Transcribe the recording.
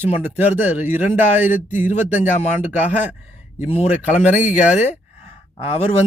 மன்ற தேர்தல் 2025ஆம் ஆண்டுக்காக இம்முறை களமிறங்கிக்காரு. அவர்.